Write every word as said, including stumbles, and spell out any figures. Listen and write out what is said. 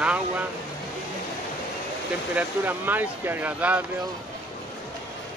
Água, temperatura mais que agradável.